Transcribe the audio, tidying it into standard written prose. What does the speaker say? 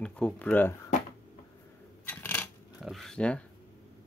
Cobra harusnya.